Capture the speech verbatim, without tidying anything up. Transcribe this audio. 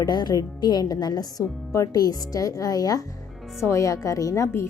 ഇവിടെ റെഡി ആയിട്ട് നല്ല സൂപ്പർ ടേസ്റ്റ് ആയ സോയാ കറീന ബീഫ്.